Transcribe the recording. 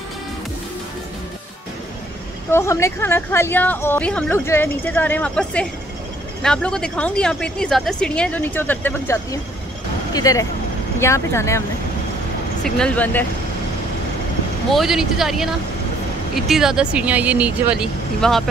तो हमने खाना खा लिया और अभी हम लोग जो है नीचे जा रहे हैं वापस से। मैं आप लोगों को दिखाऊंगी यहाँ पे इतनी ज़्यादा सीढ़ियाँ हैं जो नीचे उतरते वक्त जाती हैं। किधर है? यहाँ पे जाना है हमने। सिग्नल बंद है। वो जो नीचे जा रही है ना, इतनी ज़्यादा सीढ़ियाँ, ये नीचे वाली, वहाँ पे।